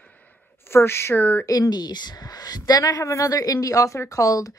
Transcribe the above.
For sure, indies. Then I have another indie author called